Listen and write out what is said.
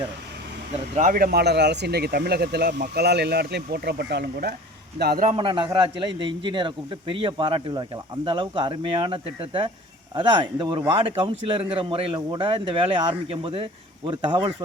இந்த திராவிட மாடல் அரசு இன்றைக்கி தமிழகத்தில் மக்களால் எல்லா இடத்துலையும் போற்றப்பட்டாலும் கூட இந்த அதிராம்பட்டினம் நகராட்சியில் இந்த இன்ஜினியரை கூப்பிட்டு பெரிய பாராட்டு விழா வைக்கலாம். அந்த அளவுக்கு அருமையான திட்டத்தை, அதான் இந்த ஒரு வார்டு கவுன்சிலருங்கிற முறையில் கூட இந்த வேலையை ஆரம்பிக்கும் போது ஒரு தகவல்.